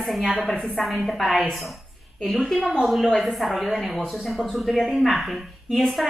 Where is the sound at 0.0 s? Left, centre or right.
Centre.